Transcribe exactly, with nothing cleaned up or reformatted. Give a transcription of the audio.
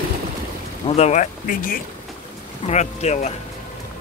Ну давай, беги, брателло.